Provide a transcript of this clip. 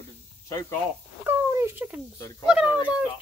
Choke off. Look at all these chickens. So the Look at all those.